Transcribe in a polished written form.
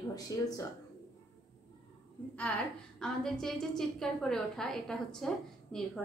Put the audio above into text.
নির্ভরশীল চল। আর আমাদের যে চিৎকার করে ওঠা, এটা হচ্ছে নির্ভর।